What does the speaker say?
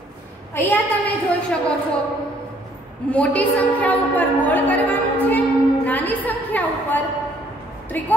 અહીંયા તમે જોઈ શકો છો, મોટી સંખ્યા ઉપર ગોળ કરવાનું છે, નાની સંખ્યા ઉપર ત્રિકોણ.